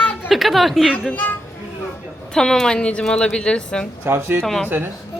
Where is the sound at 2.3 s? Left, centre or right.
Centre.